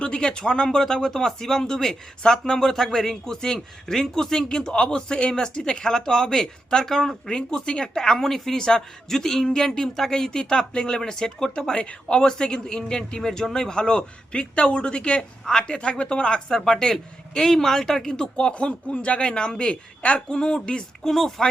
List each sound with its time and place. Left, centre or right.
0.0 s speech: left; by 7.2 s centre
7.3 s a man's voice: centre
8.2 s speech: centre
11.8 s a man's voice: left
18.3 s a man's voice: left
21.0 s speech: centre